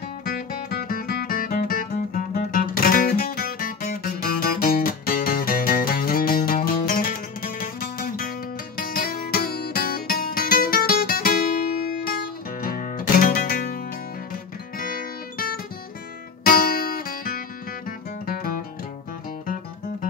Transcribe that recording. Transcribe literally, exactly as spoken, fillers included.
(no speech)